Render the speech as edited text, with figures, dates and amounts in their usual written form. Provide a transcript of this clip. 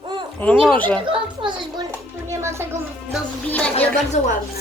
No może. Nie mogę tego otworzyć, bo tu nie ma tego do zbijania. Ale bardzo ładne.